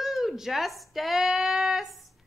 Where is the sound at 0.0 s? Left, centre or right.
Centre.